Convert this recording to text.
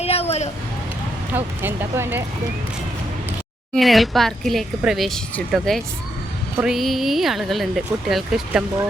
ഔ, എന്താ എന്റെ ഇങ്ങനെ പാർക്കിലേക്ക് പ്രവേശിച്ചിട്ടോ ഗൈസ്. കുറേ ആളുകളുണ്ട്. കുട്ടികൾക്ക് ഇഷ്ടം.